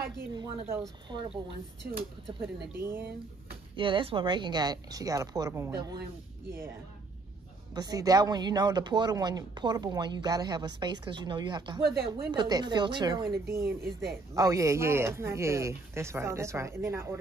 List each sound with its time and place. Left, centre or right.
0.4 s speech: centre
3.7 s speech: right
7.7 s speech: centre